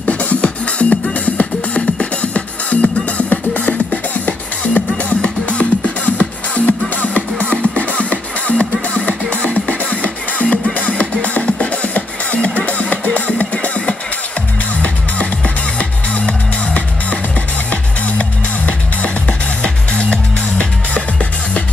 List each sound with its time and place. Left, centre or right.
0.0 s music: left
19.6 s music: left